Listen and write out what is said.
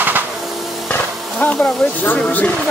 Α, μπράβο, έτσι ψήφισε.